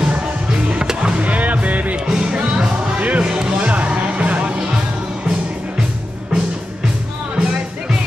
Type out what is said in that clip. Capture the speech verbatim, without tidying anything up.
Yeah, baby. Beautiful. Good eye. Good eye.